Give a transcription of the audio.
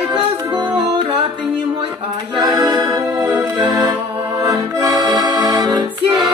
С двора, ты не мой, а я не твоя.